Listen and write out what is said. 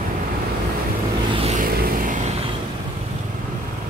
(no speech)